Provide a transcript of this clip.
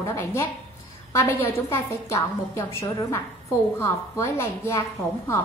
Đó bạn nhé. Và bây giờ chúng ta sẽ chọn một dòng sữa rửa mặt phù hợp với làn da hỗn hợp.